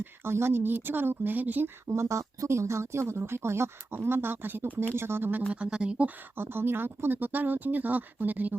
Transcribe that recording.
유아님이 추가로 구매해주신 오만박 소개 영상 찍어보도록 할 거예요. 오만박 다시 또 구매해주셔서 정말 정말 감사드리고 덤이랑 쿠폰은 또 따로 챙겨서 보내드리도록.